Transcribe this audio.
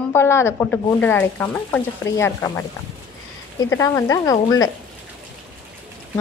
ரொம்பலாம் அதை போட்டு கூண்டில் அடைக்காமல் கொஞ்சம் ஃப்ரீயாக இருக்கிற மாதிரி தான். இதெல்லாம் வந்து அங்கே உள்ளே.